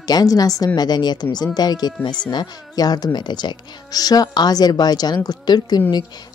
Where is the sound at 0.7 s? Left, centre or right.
Left.